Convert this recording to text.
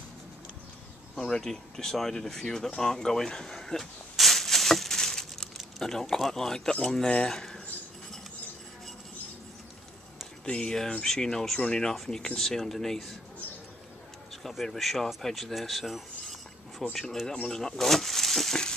Already decided a few that aren't going. I don't quite like that one there. The Shino's running off and you can see underneath. It's got a bit of a sharp edge there, so unfortunately that one's not going.